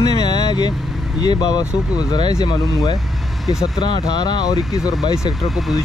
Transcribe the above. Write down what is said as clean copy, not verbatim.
सुनने में आया है कि ये बाबासू के ज़राए से मालूम हुआ है कि 17, 18 और 21 और 22 सेक्टर को।